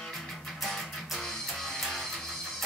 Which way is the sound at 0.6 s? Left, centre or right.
Centre.